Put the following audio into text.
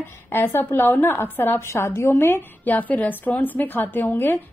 ऐसा पुलाव ना अक्सर आप शादियों में या फिर रेस्टोरेंट्स में खाते होंगे।